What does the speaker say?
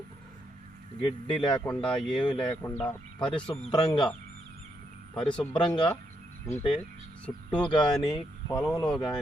గడ్డి లేకుండా ఏమి లేకుండా పరిశుభ్రంగా ఉంటే చుట్టూ కానీ పొలంలో కానీ.